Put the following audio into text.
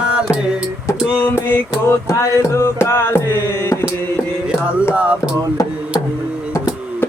তুমি কোথায় লুকালে? আল্লাহ বলে।